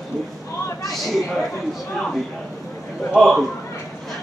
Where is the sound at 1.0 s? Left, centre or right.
Centre.